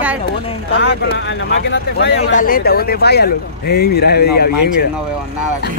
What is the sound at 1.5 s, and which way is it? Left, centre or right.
Speech, left.